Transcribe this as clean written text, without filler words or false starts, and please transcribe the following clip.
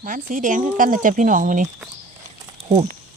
หมานสีแดงคือกันนะจ๊ะพี่น้องมื้อนี้ พูด